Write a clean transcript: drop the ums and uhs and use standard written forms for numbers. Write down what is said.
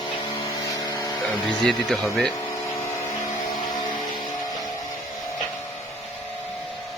ভিজিয়ে দিতে হবে।